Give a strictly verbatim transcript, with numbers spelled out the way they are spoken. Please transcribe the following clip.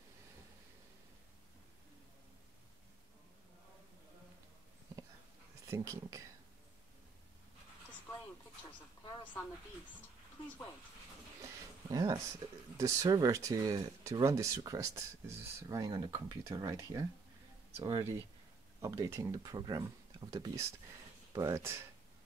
Yeah, thinking. Displaying pictures of Paris on the Beast. Please wait. Yes, the server to, to run this request is running on the computer right here. It's already updating the program of the Beast, but